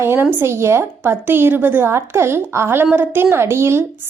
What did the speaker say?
பயணம் செய்ய 10-20 ஆட்கள் ஆலமரத்தின் அடியில்.